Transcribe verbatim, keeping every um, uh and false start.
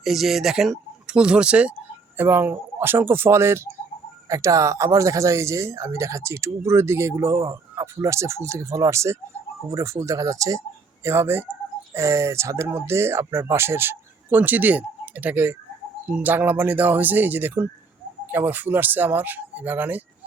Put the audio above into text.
এই যে দেখেন ফুল ধরছে এবং অসংখ্য ফলের একটা আভাস দেখা যায়। এই যে আমি দেখাচ্ছি একটু উপরের দিকে এগুলো ফুল আসছে, ফুল থেকে ফল আসছে, উপরে ফুল দেখা যাচ্ছে। এভাবে ছাদের মধ্যে আপনার বাঁশের কঞ্চি দিয়ে এটাকে জানলা বানিয়ে দেওয়া হয়েছে। এই যে দেখুন কেবল ফুল আসছে আমার এই বাগানে।